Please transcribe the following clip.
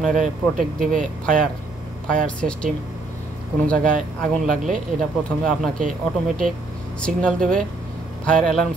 Protect দিবে fire fire system. কোনো জায়গায় আগুন লাগলে এটা প্রথমে আপনাকে অটোমেটিক সিগন্যাল দেবে, ফায়ার অ্যালার্ম।